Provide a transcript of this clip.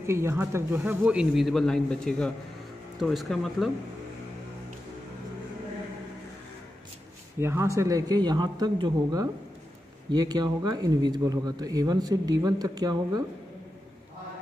यहाँ तक जो है वो इनविजिबल लाइन बचेगा। तो इसका मतलब यहाँ से लेके यहाँ तक जो होगा ये क्या होगा, इनविजिबल होगा। तो A1 से D1 तक क्या होगा?